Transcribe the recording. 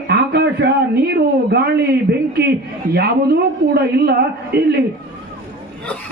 ಆಕಾಶ, ನೀರು, ಗಾಳಿ, ಬೆಂಕಿ ಯಾವುದೂ ಕೂಡ ಇಲ್ಲ ಇಲ್ಲಿ.